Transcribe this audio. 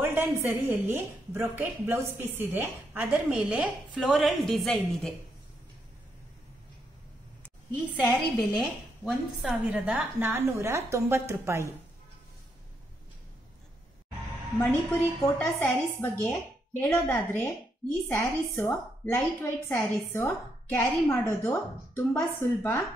Golden ಝರಿಯಲ್ಲಿ brocade blouse piece ಇದೆ. ಅದರ ಮೇಲೆ ಫ್ಲೋರಲ್ ಡಿಸೈನ್ ಇದೆ. ಈ ಸ್ಯಾರಿ ಬೆಲೆ 1490 ರೂಪಾಯಿ. ಮಣಿಪುರಿ ಕೋಟಾ ಸ್ಯಾರೀಸ್ ಬಗ್ಗೆ ಹೇಳೋದಾದ್ರೆ, ಈ saris light weight saris, carry ಮಾಡೋದು ತುಂಬಾ ಸುಲಭ.